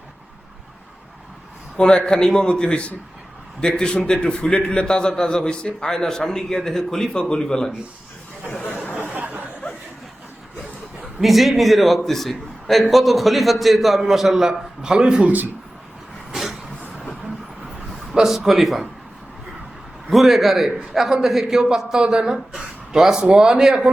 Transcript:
কোন একখান ইমামতি হয়েছে, দেখতে শুনতে একটু ফুলে টুলে তাজা তাজা হয়েছে, আয়নার সামনে গিয়ে দেখে খলিফা খলিফা লাগে, নিজেই নিজের ভাবতেছে কত খলিফার চেয়ে তো আমি মাশাআল্লাহ ভালোই ফুলছি, বাস খলিফা ঘুরে ঘাড়ে। এখন দেখে কেউ পাত্তাও দেয় না। ক্লাস ওয়ানে এখন।